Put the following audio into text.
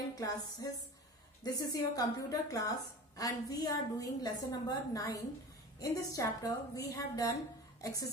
Classes. This is your computer class and we are doing lesson number 9. In this chapter we have done exercise.